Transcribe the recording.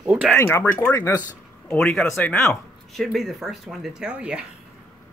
Oh, dang, I'm recording this. What do you got to say now? Should be the first one to tell you.